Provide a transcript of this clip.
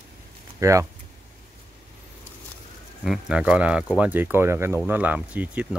Ghê không? Ừ, nè coi nè cô bác anh chị coi nè, cái nụ nó làm chi chít.